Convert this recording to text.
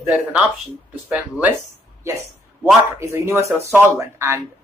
There is an option to spend less. Yes, water is a universal solvent and